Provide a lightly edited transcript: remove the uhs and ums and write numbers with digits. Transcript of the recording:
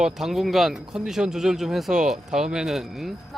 당분간 컨디션 조절 좀 해서 다음에는.